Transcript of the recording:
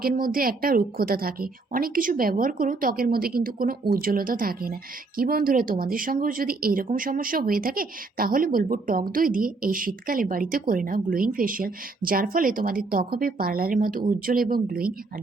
ত্বকের মধ্যে একটা রুক্ষতা থাকে, অনেক কিছু ব্যবহার করেও ত্বকের মধ্যে কিন্তু কোনো উজ্জ্বলতা থাকে না। কি বন্ধুরা, তোমাদের সঙ্গেও যদি এইরকম সমস্যা হয়ে থাকে তাহলে বলবো টক দই দিয়ে এই শীতকালে বাড়িতে করে নাও গ্লোয়িং ফেসিয়াল, যার ফলে তোমাদের ত্বক হবে পার্লারের মতো উজ্জ্বল এবং গ্লোয়িং। আর